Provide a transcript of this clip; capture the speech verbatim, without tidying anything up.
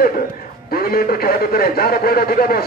ଦୁଇ ମିନିଟ ଖେଳ ଭିତରେ ଯାହାର ପଏଣ୍ଟ ଅଧିକ ହେବ।